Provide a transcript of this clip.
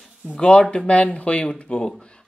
Godman হয়ে উঠব।